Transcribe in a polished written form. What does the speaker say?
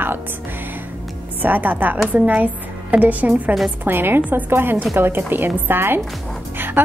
So I thought that was a nice addition for this planner. So let's go ahead and take a look at the inside.